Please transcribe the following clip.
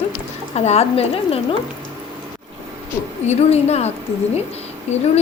ಅದಾದಮೇಲೆ ನಾನು ಈರುಳ್ಳಿನ ಹಾಕ್ತಿದ್ದೀನಿ. ಈರುಳ್ಳಿ.